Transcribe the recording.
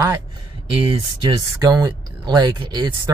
Is just going, like, it's